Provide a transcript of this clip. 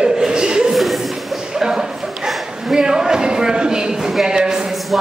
We are already working together since